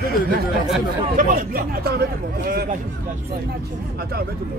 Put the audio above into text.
C'est pas les blancs. Attends, avec moi. Attends, avec moi.